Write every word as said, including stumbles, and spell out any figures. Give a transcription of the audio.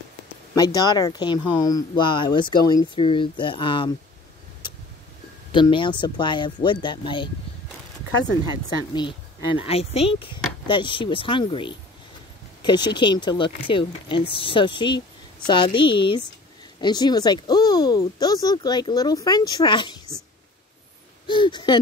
My daughter came home while I was going through the, um, the mail supply of wood that my cousin had sent me. And I think that she was hungry 'cause she came to look too. And so she saw these and she was like, ooh, those look like little French fries. And